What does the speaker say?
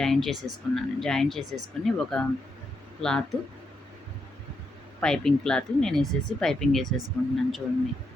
Join చేసేసుకున్నాను. Join చేసేసుకుని ఒక cloth, piping cloth నేను వేసేసి పైపింగ్ వేసేసుకుంటున్నాను చూడండి.